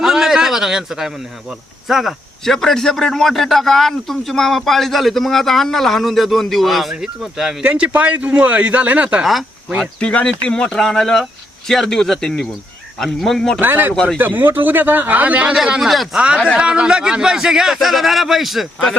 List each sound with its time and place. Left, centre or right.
0.0 s a sound: centre
1.9 s a man's voice: centre
2.4 s a man's voice: centre
7.0 s a man's voice: centre
7.7 s a man's voice: right
10.0 s speech: left
13.6 s speech: right
13.9 s speech: centre
14.2 s speech: right
15.5 s a man's voice: centre
16.2 s a man's voice: centre